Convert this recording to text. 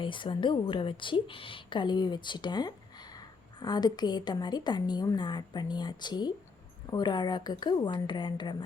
Rice வந்து ஊற வச்சு கழுவி வச்சுட்டேன். அதுக்கு ஏற்ற மாதிரி தண்ணியும் நான் ஆட் பண்ணியாச்சு. ஒரு அழாக்குக்கு 1.5ன்ற மாதிரி.